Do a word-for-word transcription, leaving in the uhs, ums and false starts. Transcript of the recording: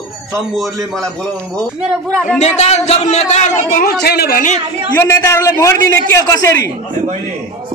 समूहहरूले मलाई बोलाउनु भयो। नेता जब नेताहरूको पहुँच छैन भने यो नेताहरूलाई भोट दिने के कसरी? बहिनी।